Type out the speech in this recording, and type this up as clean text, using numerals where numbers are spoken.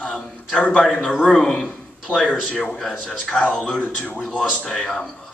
To everybody in the room, players here, as Kyle alluded to, we lost a